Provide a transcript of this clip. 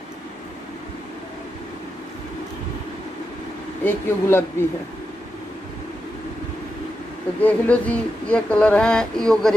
एक यो गुलाबी है। तो देख लो जी, ये कलर है, यो।